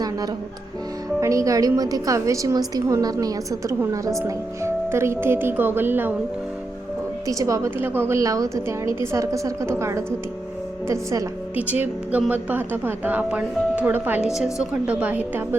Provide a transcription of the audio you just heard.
जाणार आहोत आणि गाडीमध्ये काव्याची मस्ती होणार नाही असं तर होणारच नाही. तर इथे ती गॉगल लावून, तिचे बाबा तिला गॉगल लावत होते आणि ती सारखं सारखं तो काढत होती. तर चला, तिची गंमत पाहता पाहता आपण थोडं पालीचा जो खंडोबा आहे त्याबद्दल.